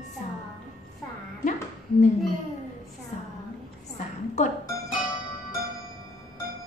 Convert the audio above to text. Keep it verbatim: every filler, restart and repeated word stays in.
สองสาม นับหนึ่ง หนึ่งสอง สามกด